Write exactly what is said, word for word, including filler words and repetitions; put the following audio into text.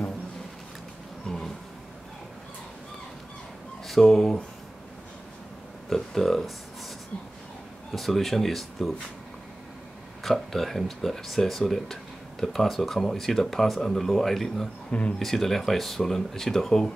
Mm. So the, the, the solution is to cut the, the abscess so that the pus will come out. You see the pus on the lower eyelid, no? Mm. You see the left eye is swollen. Actually, the whole.